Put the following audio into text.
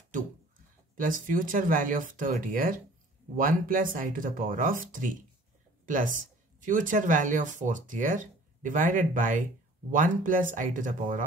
2 plus future value of third year 1 plus I to the power of 3 plus future value of fourth year divided by 1 plus I to the power